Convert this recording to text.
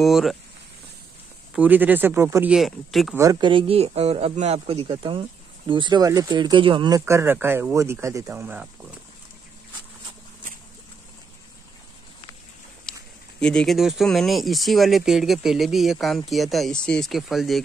और पूरी तरह से प्रॉपर ये ट्रिक वर्क करेगी। और अब मैं आपको दिखाता हूँ दूसरे वाले पेड़ के जो हमने कर रखा है वो दिखा देता हूँ मैं आपको। ये देखिए दोस्तों, मैंने इसी वाले पेड़ के पहले भी ये काम किया था, इससे इसके फल देख।